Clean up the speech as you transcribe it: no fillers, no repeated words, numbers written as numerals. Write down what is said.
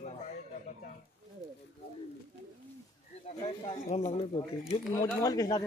शरम लगले तो मोबाइल के हिला।